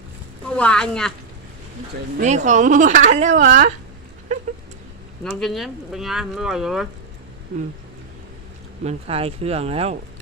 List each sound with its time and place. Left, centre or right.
0.5 s speech: centre
2.1 s speech: right
4.3 s cat: right
5.2 s speech: centre
8.8 s speech: right